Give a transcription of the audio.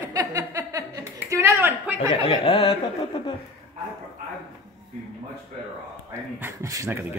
Do another one. Quick, quick, quick. Okay. I'd be much better off. I need to. She's not gonna get.